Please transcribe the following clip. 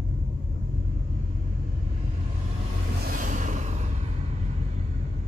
(no speech)